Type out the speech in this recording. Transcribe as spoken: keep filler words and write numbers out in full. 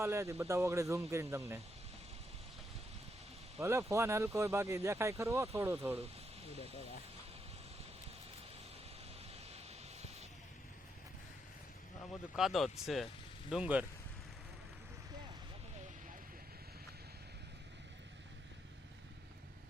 લે બધા ઓગળે ઝૂમ કરીને તમને. ભલે ફોન હલકો હોય, બાકી દેખાય ખરું હો થોડું થોડું. આ બધું કાદો જ છે, ડુંગર.